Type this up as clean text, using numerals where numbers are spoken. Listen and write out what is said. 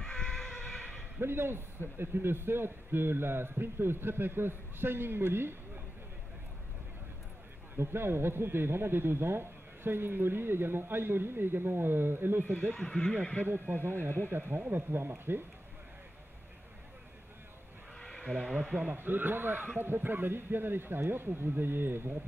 Molly Dance est une sœur de la sprinteuse très précoce Shining Molly. Donc là, on retrouve vraiment des 2 ans. Shining Molly, également High Molly, mais également Hello Sunday qui suit lui un très bon 3 ans et un bon 4 ans. On va pouvoir marcher. Voilà, on va pouvoir marcher, pas trop près de la ligne, bien à l'extérieur pour que vous ayez vous.